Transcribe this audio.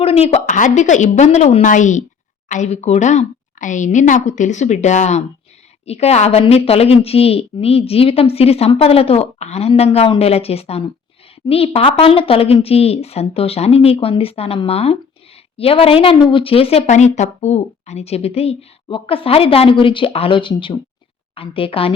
ఇప్పుడు నీకు ఆర్థిక ఇబ్బందులు ఉన్నాయి, అవి కూడా అవన్నీ నాకు తెలుసు బిడ్డా. ఇక అవన్నీ తొలగించి నీ జీవితం సిరి సంపదలతో ఆనందంగా ఉండేలా చేస్తాను. నీ పాపాలను తొలగించి సంతోషాన్ని నీకు అందిస్తానమ్మా. ఎవరైనా నువ్వు చేసే పని తప్పు అని చెబితే ఒక్కసారి దాని గురించి ఆలోచించు. అంతేకాని.